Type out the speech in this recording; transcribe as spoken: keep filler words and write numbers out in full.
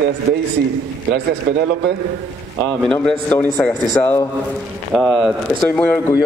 Gracias, Daisy. Gracias, Penélope. Ah, mi nombre es Tony Sagastizado. Ah, estoy muy orgulloso.